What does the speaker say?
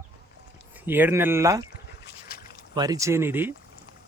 7 నెలల వరి చేను ఇది.